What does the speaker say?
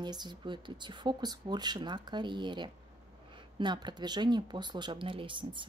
Здесь будет идти фокус больше на карьере, на продвижении по служебной лестнице.